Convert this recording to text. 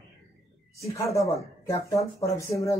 Shikhar Dhawan captain, Prabhsimran.